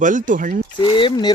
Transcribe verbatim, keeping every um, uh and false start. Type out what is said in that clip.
ಬಲ್ತು ಹಣ್ಣು ಸೇಮ್.